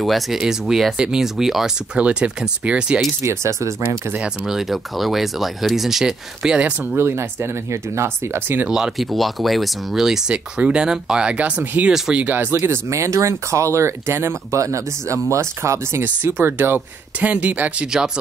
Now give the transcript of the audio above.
Wesca is WS. It means we are superlative conspiracy. I used to be obsessed with this brand because they had some really dope colorways of like hoodies and shit. But yeah, they have some really nice denim in here. Do not sleep. I've seen a lot of people walk away with some really sick crew denim. All right, I got some heaters for you guys. Look at this Mandarin collar denim button up. This is a must cop. This thing is super dope. 10 deep actually drops a